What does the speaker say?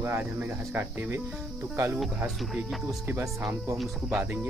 आज हमें घास काटते हुए, तो कल वो घास सूखेगी तो उसके बाद शाम को हम उसको बांधेंगे।